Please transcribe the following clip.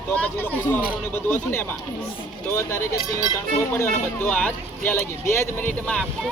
તો પછી ઓલો કૂદવા વાળું ને બધું હતું ને એમાં, તો તારે કે તણખો પડ્યો અને બધો આગ ત્યાં લાગી. 2 જ મિનિટમાં આખું.